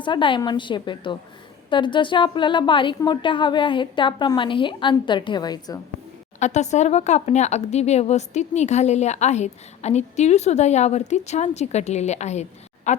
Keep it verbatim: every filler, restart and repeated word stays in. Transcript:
असा diamond shape येतो. तर जसे आपल्याला बारीक मोठ्या हवे आहेत त्याप्रमाणे हे अंतर ठेवायचं. आता सर्व कापण्या अगदी व्यवस्थित निघालेल्या आहेत आणि तीळसुद्धा यावरती छान चिकटलेले आहेत.